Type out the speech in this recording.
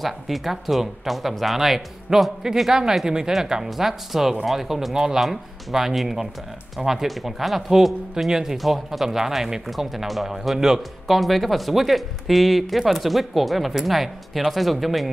Dạng keycap thường trong cái tầm giá này. Rồi, cái keycap này thì mình thấy là cảm giác sờ của nó thì không được ngon lắm và nhìn còn hoàn thiện thì còn khá là thô. Tuy nhiên thì thôi, nó tầm giá này mình cũng không thể nào đòi hỏi hơn được. Còn về cái phần switch ấy, thì cái phần switch của cái bàn phím này thì nó sẽ dùng cho mình.